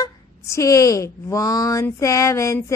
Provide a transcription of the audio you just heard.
છે. 1 7.